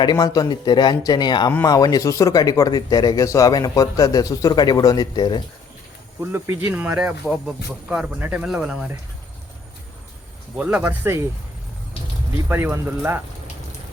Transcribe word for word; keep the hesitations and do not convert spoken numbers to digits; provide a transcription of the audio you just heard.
Ready ಮಲ್ತೊಂದಿತ್ತೆರ್. ಅಂಚನೆ ಅಮ್ಮ ಒಂಜಿ ಸುಸುರು ಕಡಿ ಕೊರ್ದಿತ್ತೆರ್. ಸೊ ಅವೆನ್ ಪೊತ್ತದ್ ಸುಸುರು ಕಡಿ ಬುಡೊಂದಿತ್ತೆರ್. ಫುಲ್ಲು ಪಿಜಿನ್ ಮರೆ, ಕಾರ್ ನೆಟೆ ಮೆಲ್ಲವಲ್ಲ ಮರೆ. ಬೊಲ್ಲ ಬರ್ಸೈ ದೀಪದಿ ಒಂದುಲ್ಲ.